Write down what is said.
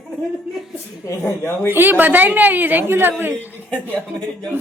ઈ બધાયને ઈ રેગ્યુલર હોય.